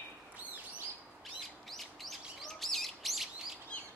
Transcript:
(no speech)